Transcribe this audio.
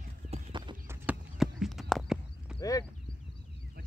Wait.